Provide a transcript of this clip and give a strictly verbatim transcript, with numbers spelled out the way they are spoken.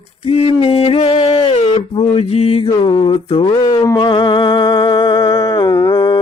তিমিরে পুজি গো তোমা।